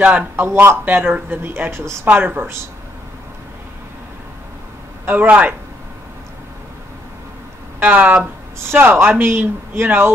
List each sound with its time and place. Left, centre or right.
0.4 s speech: right
0.8 s speech: right
2.0 s speech: right
5.0 s a man's voice: right
7.8 s a man's voice: right
8.6 s speech: right